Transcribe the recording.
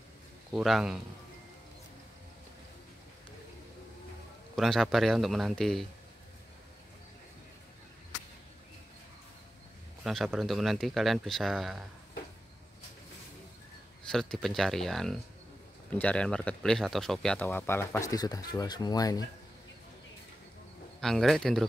Kurang sabar ya untuk menanti. Kurang sabar untuk menanti, kalian bisa search di pencarian marketplace atau Shopee atau apalah, pasti sudah jual semua ini. Anggrek Dendro.